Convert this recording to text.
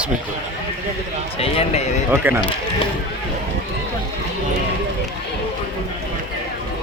మీకు. చెయ్యండి. ఓకేనా?